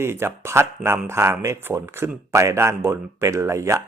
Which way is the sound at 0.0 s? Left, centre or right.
Right.